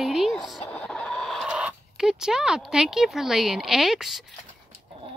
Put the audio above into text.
Ladies, good job. Thank you for laying eggs.